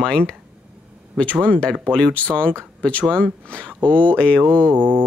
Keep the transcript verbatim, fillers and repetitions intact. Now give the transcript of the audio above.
Mind? Which one? That Bollywood song? Which one? O A O.